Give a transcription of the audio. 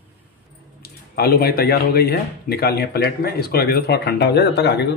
आलू हमारी तैयार हो गई है, निकाल लिए प्लेट में। इसको रख देते थोड़ा ठंडा हो जाए जब तक आगे।